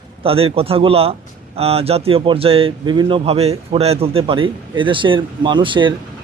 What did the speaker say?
তাদের কথাগুলা জাতীয় পর্যায়ে বিভিন্নভাবে ফুটায় তুলতে পারি। এদেশের মানুষের।